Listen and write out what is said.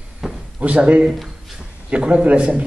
Vous savez, je crois que la simplicité.